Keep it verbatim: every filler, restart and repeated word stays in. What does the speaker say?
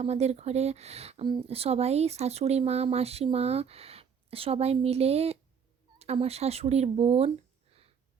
আমাদের ঘরে সবাই, শাশুড়ি মা, মাসিমা সবাই মিলে, আমার শাশুড়ির বোন।